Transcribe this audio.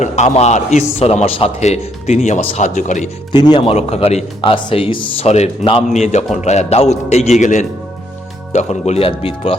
আমার ঈশ্বর আমার সাথে, তিনি আমার সাহায্যকারী, তিনি আমার রক্ষাকারী। আর সেই ঈশ্বরের নাম নিয়ে যখন রাজা দাউদ এগিয়ে গেলেন, তখন গলিয়াত বীর।